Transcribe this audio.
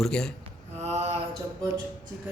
क्या है? હા, જબ્બર ચિકન.